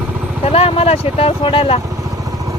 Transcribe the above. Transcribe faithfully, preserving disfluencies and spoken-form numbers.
चला आम्हाला शेतावर सोडायला.